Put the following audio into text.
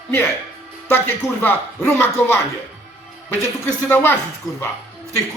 Mnie. Takie kurwa rumakowanie. Będzie tu Krystyna łazić kurwa w tych.